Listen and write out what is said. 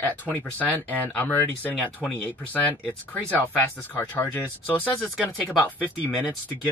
At 20% and I'm already sitting at 28%. It's crazy how fast this car charges. So it says it's gonna take about 50 minutes to get